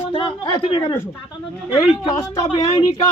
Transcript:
এই তুমি এখানে এসো। এই কাজটা বেআইনি কাজ।